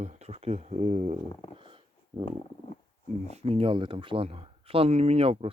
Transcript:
Трошки міняли там шлангу. Шланг не міняв просто.